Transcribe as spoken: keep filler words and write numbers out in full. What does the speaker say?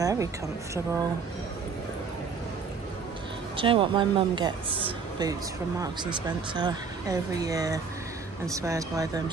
Very comfortable. Do you know what? My mum gets boots from Marks and Spencer every year and swears by them.